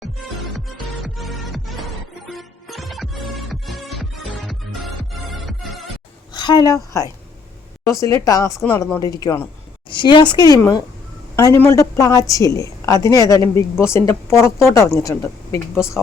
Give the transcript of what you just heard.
Hello hi. ബോസിലെ task നടന്നുകൊണ്ടിരിക്കുകയാണ്. ഷിയാസ് കരീം അനുമോളുടെ പ്ലാച്ചിയില്ലേ, അതിനേതായാലും big ബോസിന്റെ പുറത്തോട്ട് ഇറങ്ങിയിട്ടുണ്ട്. Big boss.